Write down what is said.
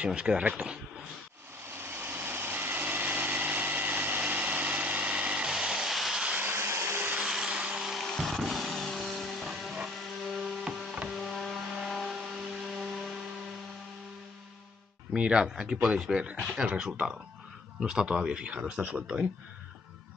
Si nos queda recto. Mirad, aquí podéis ver el resultado. No está todavía fijado, está suelto, ¿eh?